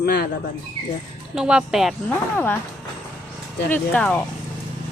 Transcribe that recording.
มาแล้วบัดนี้เดี๋ยว นึกว่า8เนาะวะ หรือ เดี๋ยว เก้า